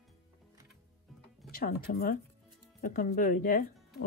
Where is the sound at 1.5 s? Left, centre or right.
Left.